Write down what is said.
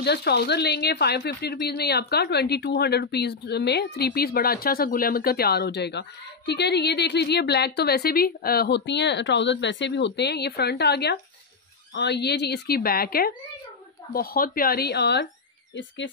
Just trouser लेंगे 550 rupees में, ये आपका 2200 रुपीज़ में 3 पीस बड़ा अच्छा सा गुल अहमद का तैयार हो जाएगा। ठीक है जी, ये देख लीजिए, ब्लैक तो वैसे भी होती हैं, ट्राउज़र वैसे भी होते हैं। ये फ्रंट आ गया और ये जी इसकी बैक है, बहुत प्यारी। और इसके